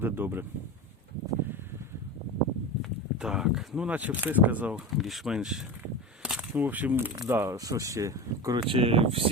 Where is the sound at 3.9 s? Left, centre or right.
Right.